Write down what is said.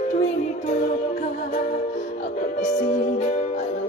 Tuwing tulog ka, ako'y gising. Ano?